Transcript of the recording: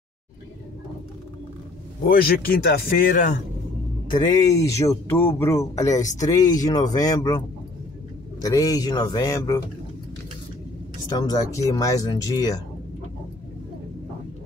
Hoje, quinta-feira, 3 de outubro, aliás, 3 de novembro, 3 de novembro, estamos aqui mais um dia.